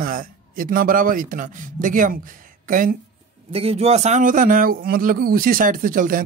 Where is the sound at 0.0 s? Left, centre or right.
Right.